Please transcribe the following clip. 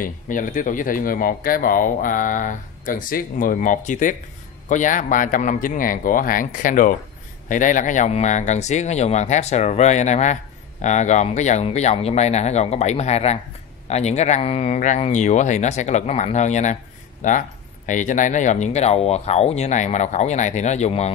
Bây giờ là tiếp tục giới thiệu cho người một cái bộ cần siết 11 chi tiết có giá 359.000 của hãng Kendall. Thì đây là cái dòng mà cần siết nó dùng bằng thép CRV anh em ha. Gồm cái dòng trong đây nè, nó gồm có 72 răng. Những cái răng răng nhiều thì nó sẽ có lực nó mạnh hơn nha anh em. Đó. Thì trên đây nó gồm những cái đầu khẩu như thế này, mà đầu khẩu như này thì nó dùng.